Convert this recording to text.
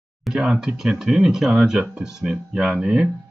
Antik Kenti'nin iki ana caddesinin yani.